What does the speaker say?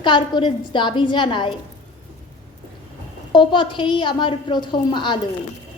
চিৎকার করে দাবি জানায়, ও পথেই আমার প্রথম আলো।